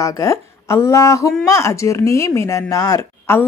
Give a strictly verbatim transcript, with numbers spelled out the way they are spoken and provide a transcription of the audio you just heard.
அல்லாஹும்ம அஜிர்னி மினன்னார்.